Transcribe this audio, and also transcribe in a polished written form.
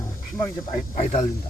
피망 이제 많이, 많이 달린다.